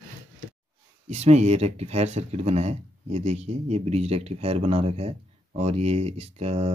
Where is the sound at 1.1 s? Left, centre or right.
Right.